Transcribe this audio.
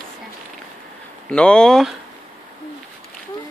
No.